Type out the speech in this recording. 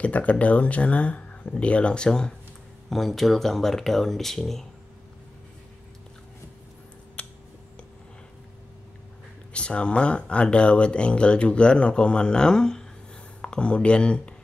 Kita ke daun sana, dia langsung muncul gambar daun di sini. Sama ada wide angle juga 0,6, kemudian.